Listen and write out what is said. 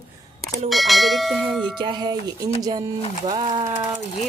चलो आगे देखते हैं ये क्या है। ये इंजन, वाह, ये।